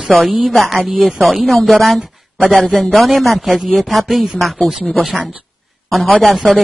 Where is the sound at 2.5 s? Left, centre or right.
Left.